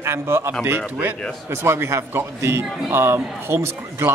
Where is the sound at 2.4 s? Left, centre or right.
Right.